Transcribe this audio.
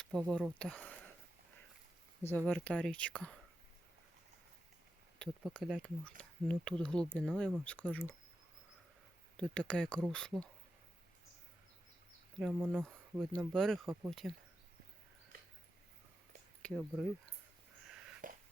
З поворота заверта річка. Тут покидати можна. Ну, тут глибина, я вам скажу. Тут таке як русло. Прямо воно видно берег, а потім такий обрив.